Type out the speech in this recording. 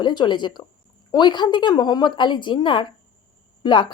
চলে যেত। ওইখান থেকে মোহাম্মদ আলী জিন্নার।